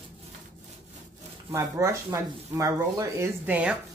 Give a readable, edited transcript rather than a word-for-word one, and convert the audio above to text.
My brush, my roller is damp.